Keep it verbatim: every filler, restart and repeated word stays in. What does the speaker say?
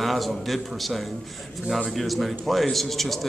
Aslan did per se for not to get as many plays. It's just that.